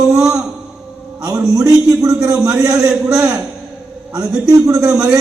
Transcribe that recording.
அவர் முடிக்கு கொடுக்கிற மரியாதையை கூட அந்த விக்கு கொடுக்கிற மரியாதை.